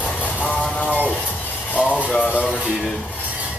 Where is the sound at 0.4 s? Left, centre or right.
Left.